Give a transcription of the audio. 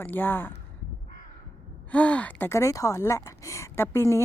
อนหญ้า แต่ก็ได้ถอนแหละ แต่ปีนี้